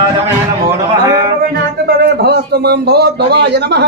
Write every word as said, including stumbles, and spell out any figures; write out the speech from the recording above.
నమో నమః. భవే భవనాథ భవే భవస్వ మాం భవోద్భవాయ నమః.